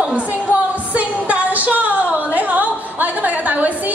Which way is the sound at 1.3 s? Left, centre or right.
Right.